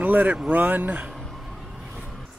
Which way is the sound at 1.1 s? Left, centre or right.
Centre.